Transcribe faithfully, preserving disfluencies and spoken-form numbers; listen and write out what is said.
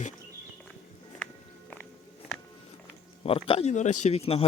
В Аркаді, до речі, вікна.